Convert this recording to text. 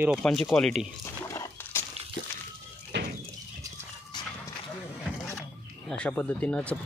रोपांची क्वालिटी अशा पद्धतीनं.